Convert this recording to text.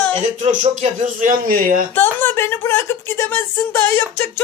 Elektroşok yapıyoruz, uyanmıyor ya. Damla, beni bırakıp gidemezsin, daha yapacak.